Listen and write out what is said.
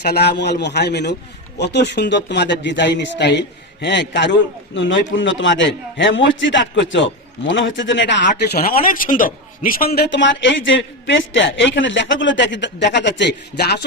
সালাম আল মুহাইমিনু। কত সুন্দর তোমাদের ডিজাইন স্টাইল, হ্যাঁ, কারো নৈপুণ্য তোমাদের, হ্যাঁ, মসজিদ আর্ট করছো, মনে হচ্ছে যেন এটা আর্টের শোনা, অনেক সুন্দর। নিঃসন্দেহে তোমার এই যে পেজটা, এইখানে লেখাগুলো দেখা যাচ্ছে যে আসল।